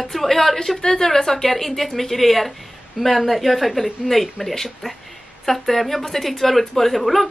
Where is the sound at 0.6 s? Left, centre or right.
Centre.